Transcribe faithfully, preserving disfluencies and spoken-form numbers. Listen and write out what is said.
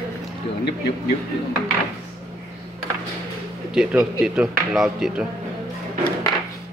Nhấp nhấp nhấp. Chết rồi, chết rồi, lao chết rồi.